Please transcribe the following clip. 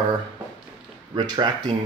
Retracting